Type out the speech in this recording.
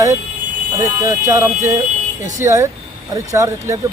आहेत आणि एक चार आमचे AC आहेत आणि चार तिथले आमचे.